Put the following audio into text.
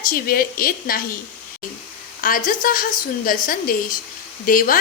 वेळ येत नाही. आजचा हा सुंदर संदेश देवा.